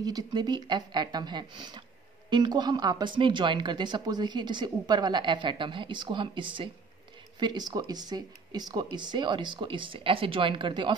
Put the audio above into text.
ये जितने भी F atom हैं इनको हम आपस में ज्वाइन कर दें। सपोज देखिए जैसे ऊपर वाला F atom है, इसको हम इससे, फिर इसको इससे, इसको इससे और इसको इससे ऐसे ज्वाइन कर दें। और